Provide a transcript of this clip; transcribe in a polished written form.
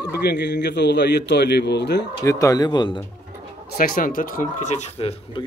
Bugungi kunga tovuqlar 7 oylik bo'ldi. 7 oylik bo'ldi. 80 ta tuxum kecha chiqdi.